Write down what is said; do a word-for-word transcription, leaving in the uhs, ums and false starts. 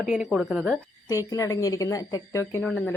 ഇനി കൊടുക്കുന്നത് തേക്കിലടങ്ങിയിരിക്കുന്ന ടെക്ടോക്കിനോൺ എന്ന.